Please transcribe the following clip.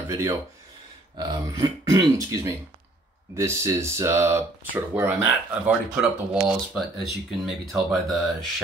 Video. Excuse me. This is sort of where I'm at. I've already put up the walls, but as you can maybe tell by the